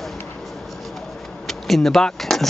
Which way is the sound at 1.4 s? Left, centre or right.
Centre.